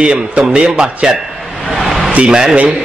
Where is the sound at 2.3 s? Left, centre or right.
Centre.